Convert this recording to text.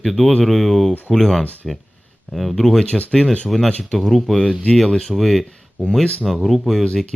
Підозрою в хуліганстві. В другій частині, що ви начебто групою діяли, що ви умисно групою з яким.